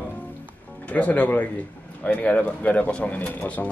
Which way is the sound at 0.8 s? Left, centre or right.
Centre.